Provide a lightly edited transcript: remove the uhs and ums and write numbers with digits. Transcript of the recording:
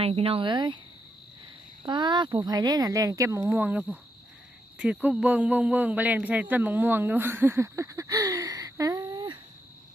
พี่น้องเอ้ย ป้าผู้ไผได้น่ะแล่นเก็บหมกม่วงอยู่ผู้ ถือกุบเบิงเบิงเบิงไปเล่นไปใส่ต้นหมกม่วงอยู่